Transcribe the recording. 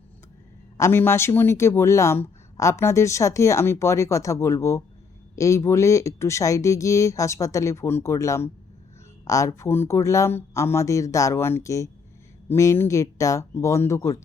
আমি মাসিমণিকে বললাম, আপনাদের সাথে আমি পরে কথা বলবো। এই বলে একটু সাইডে গিয়ে হাসপাতালে ফোন করলাম, আর ফোন করলাম আমাদের দারোয়ানকে মেন গেটটা বন্ধ করতে।